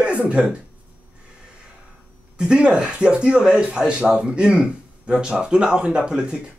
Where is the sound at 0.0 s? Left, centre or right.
Right.